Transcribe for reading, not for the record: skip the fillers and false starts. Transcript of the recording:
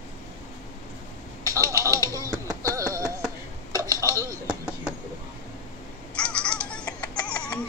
再引起任何的麻烦。